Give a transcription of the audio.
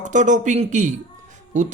রক্ত ডোপিং কি?